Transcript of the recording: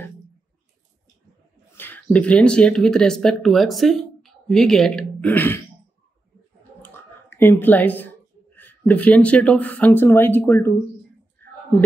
Differentiate with respect to x, we get implies differentiate of function y is equal to.